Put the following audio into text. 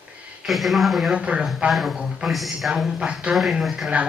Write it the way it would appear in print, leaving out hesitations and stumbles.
Que estemos apoyados por los párrocos, pues necesitamos un pastor en nuestra labor.